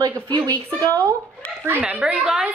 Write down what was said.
A few weeks ago. Remember, you guys?